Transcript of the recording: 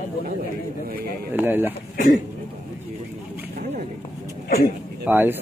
ಇಲ್ಲ ಇಲ್ಲ.